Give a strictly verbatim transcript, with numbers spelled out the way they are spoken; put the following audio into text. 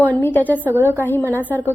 पण मी त्याच्या सगळं काही मनासारखं.